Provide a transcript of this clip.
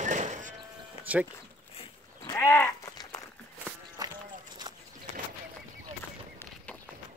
Çek.